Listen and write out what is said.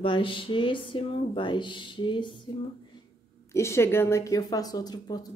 Baixíssimo, baixíssimo. E chegando aqui eu faço outro ponto.